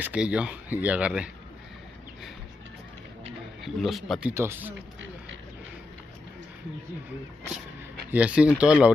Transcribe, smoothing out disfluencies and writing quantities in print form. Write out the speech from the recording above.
Es que yo y agarré los patitos. Y así en toda la